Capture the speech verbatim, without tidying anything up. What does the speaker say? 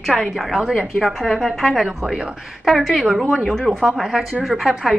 蘸一点，然后在眼皮这儿拍拍拍拍开就可以了。但是这个如果你用这种方法，它其实是拍不太。